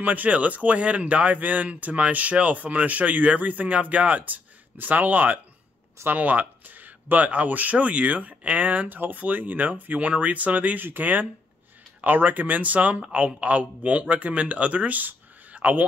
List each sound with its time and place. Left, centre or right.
0.0 s speech: right